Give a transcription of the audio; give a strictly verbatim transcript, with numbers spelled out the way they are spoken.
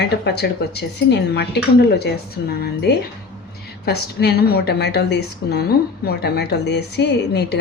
Tomato పచ్చడికి వచ్చేసి నేను మట్టి కుండలో చేస్తున్నానండి. ఫస్ట్ నేను మూడు టమాటాలు తీసుకున్నాను. మూడు టమాటాలు తీసి నీట్గా.